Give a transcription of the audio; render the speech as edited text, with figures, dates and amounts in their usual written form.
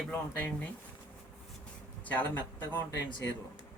ఉంటాయండి, చాలా మెత్తగా ఉంటాయండి చీరలు.